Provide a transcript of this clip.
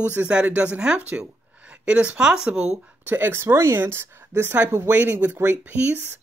Is that it doesn't have to. It is possible to experience this type of waiting with great peace.